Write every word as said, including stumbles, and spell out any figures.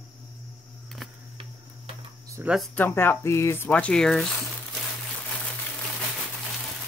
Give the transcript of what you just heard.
So let's dump out these. Watch your ears.